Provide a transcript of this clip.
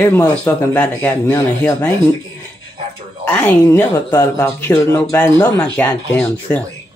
Every motherfucking body got mental health. I ain't never thought about killing nobody, no my goddamn self.